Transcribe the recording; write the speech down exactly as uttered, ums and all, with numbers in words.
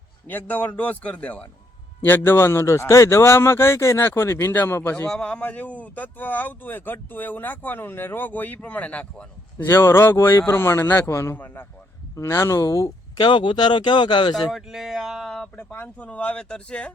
ને એક દવાનો ડોઝ કરી દેવાનો. એક દવાનો ડોઝ. કઈ દવામાં કઈ કઈ નાખવાની ભીંડામાં પછી? દવામાં આમાં જેવું તત્વ આવતું હોય, ઘટતું હોય એવું નાખવાનું ને રોગ હોય એ પ્રમાણે નાખવાનું. જેવો રોગ હોય એ પ્રમાણે નાખવાનું. પ્રમાણે નાખવાનું. નાનું ઉ- કેવોક ઉતારો કેવોક આવે છે? એટલે આ આપણે પાંચસો નું વાવેતર છે.